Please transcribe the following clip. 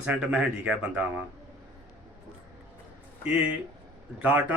میں ہینڈی کیپ بندہ واں۔ ایہہ ڈاکٹراں۔